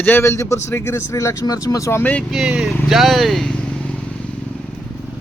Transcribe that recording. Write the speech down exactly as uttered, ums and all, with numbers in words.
జై వెల్జిపూర్ శ్రీగిరి శ్రీ లక్ష్మీ నరసింహ స్వామికి జై.